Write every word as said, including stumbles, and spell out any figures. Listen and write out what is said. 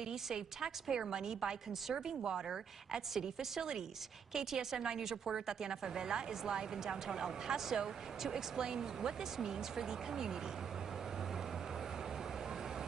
Save taxpayer money by conserving water at city facilities. K T S M nine News reporter Tatiana Favela is live in downtown El Paso to explain what this means for the community.